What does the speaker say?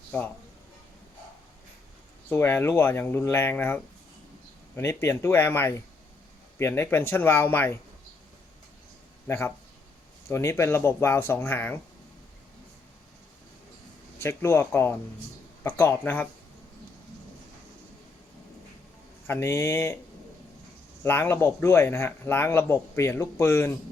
ก็ ตู้แอร์รั่วอย่างรุนแรงนะครับ วันนี้เปลี่ยนตู้แอร์ใหม่ เปลี่ยน expansion valve ใหม่ นะครับ ตัวนี้เป็นระบบวาล์วสองหาง เช็ครั่วก่อนประกอบนะครับ คันนี้ ล้างระบบด้วยนะฮะ ล้างระบบเปลี่ยนลูกปืน